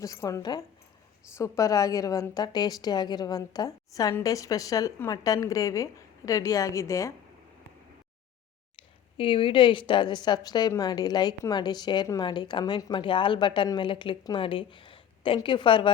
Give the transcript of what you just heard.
ಉರಿಸ್ಕೊಂಡ್ರೆ super ಆಗಿರುವಂಥ, tasty ಆಗಿರುವಂಥ Sunday special mutton gravy ರೆಡಿಯಾಗಿದೆ. ಈ ವಿಡಿಯೋ ಇಷ್ಟ ಆದರೆ ಸಬ್ಸ್ಕ್ರೈಬ್ ಮಾಡಿ, ಲೈಕ್ ಮಾಡಿ, ಶೇರ್ ಮಾಡಿ, ಕಮೆಂಟ್ ಮಾಡಿ, ಆಲ್ ಬಟನ್ ಮೇಲೆ ಕ್ಲಿಕ್ ಮಾಡಿ. Thank you for.